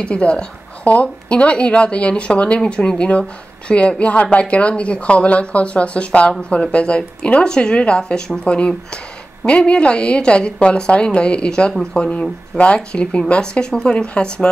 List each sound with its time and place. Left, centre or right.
0.0 s speech: centre